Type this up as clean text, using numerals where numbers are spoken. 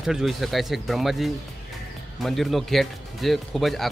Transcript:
પાછળ જોઈ શકાય છે બ્રહ્માજી મંદિરનો ગેટ, જે ખૂબ જ.